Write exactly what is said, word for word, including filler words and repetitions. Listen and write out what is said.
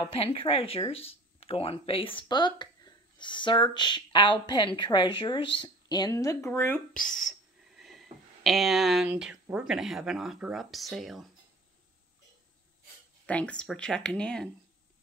Owlpen Treasures. Go on Facebook, search Owlpen Treasures in the groups, and we're going to have an offer up sale. Thanks for checking in.